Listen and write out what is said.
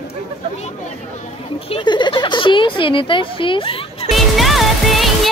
Sis, ini teh sis.